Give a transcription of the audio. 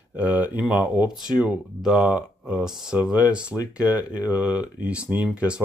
Ima opciju da sve slike i snimke, sva.